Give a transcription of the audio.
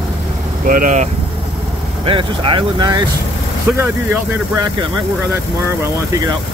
But man, it's just idling nice. Still got to do the alternator bracket. I might work on that tomorrow, but I want to take it out.